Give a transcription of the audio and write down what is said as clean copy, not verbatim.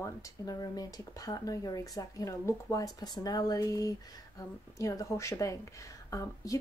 In a romantic partner, your exact, look-wise, personality, the whole shebang. You